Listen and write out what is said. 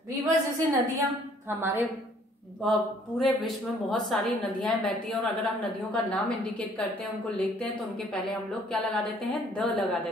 Reverse जैसे नदियां, हमारे पूरे विश्व में बहुत सारी नदियां बहती हैं और अगर हम नदियों का नाम इंडिकेट करते हैं, उनको लिखते हैं, तो उनके पहले हम लोग क्या लगा देते हैं? द लगा देते।